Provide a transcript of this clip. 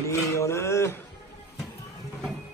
Yoni.